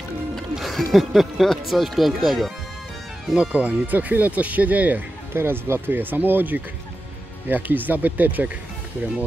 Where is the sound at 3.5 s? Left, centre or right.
Right.